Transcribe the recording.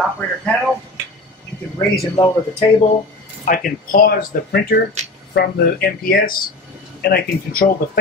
Operator panel, you can raise and lower the table. I can pause the printer from the MPS, and I can control the